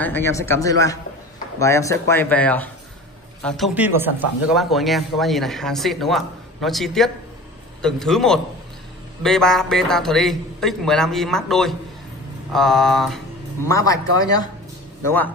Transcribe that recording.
Anh em sẽ cắm dây loa và em sẽ quay về thông tin của sản phẩm cho các bác của anh em. Các bác nhìn này, hàng xịn đúng không ạ? Nó chi tiết từng thứ một. B3 Beta 3 X15i Mark đôi, mã vạch các bác nhá, đúng không ạ?